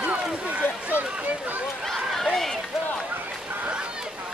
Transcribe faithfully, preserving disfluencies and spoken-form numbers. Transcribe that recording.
You beat his ass on the third and one. Holy cow.